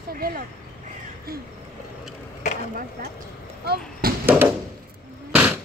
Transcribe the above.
Sa deloc. Am dat? Oh.